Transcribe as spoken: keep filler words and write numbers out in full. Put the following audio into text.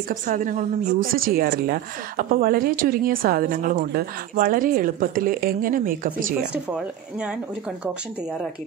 Makeup സാധനങ്ങളൊന്നും use ചെയ്യാറില്ല. അപ്പോൾ വളരെ ചുരുങ്ങിയ സാധനങ്ങൾ കൊണ്ട് വളരെ എളുപ്പത്തിൽ എങ്ങനെ മേക്കപ്പ് ചെയ്യാം? First of all ഞാൻ ഒരു കൺകോക്ഷൻ തയ്യാറാക്കി.